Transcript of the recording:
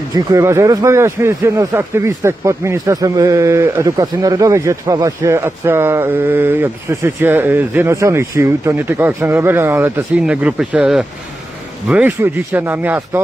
Dziękuję bardzo. Rozmawialiśmy z jedną z aktywistek pod Ministerstwem Edukacji Narodowej, gdzie trwa właśnie akcja, jak słyszycie, Zjednoczonych Sił. To nie tylko akcja Rebelion, ale też inne grupy się wyszły dzisiaj na miasto.